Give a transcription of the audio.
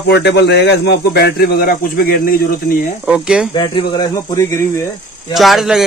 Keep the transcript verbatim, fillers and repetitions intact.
Portable रहेगा, इसमें आपको बैटरी वगैरह कुछ भी गिरने की जरूरत नहीं है। ओके, बैटरी वगैरह इसमें पूरी गिरी हुई है। ये आप देख सकते। चार्ज लगेगा।